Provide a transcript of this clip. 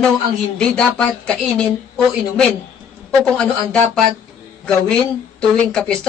Ang hindi dapat kainin o inumin o kung ano ang dapat gawin tuwing kapistahan.